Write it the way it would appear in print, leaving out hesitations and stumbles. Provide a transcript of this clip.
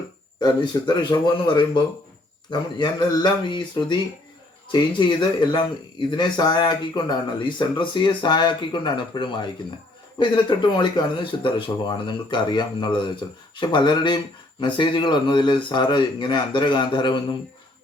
ഈ ശുദ്ധ ഋഷഭം എന്ന് പറയുമ്പോൾ ഞാനെല്ലാം ഈ ശ്രുതി ചേഞ്ച് ചെയ്ത് എല്ലാം ഇതിനെ സഹായാക്കിക്കൊണ്ടാണല്ലോ, ഈ സെൻട്രൽ സിയെ സഹായാക്കിക്കൊണ്ടാണ് എപ്പോഴും വായിക്കുന്നത്. അപ്പോൾ ഇതിനെ തൊട്ട് മുകളിൽ കാണുന്നത് ശുദ്ധ ഋഷഭമാണ്, നിങ്ങൾക്ക് അറിയാം എന്നുള്ളത് വെച്ചാൽ. പക്ഷെ പലരുടെയും മെസ്സേജുകൾ വന്നതിൽ സാറ് ഇങ്ങനെ അന്തരഗാന്ധാരമെന്നും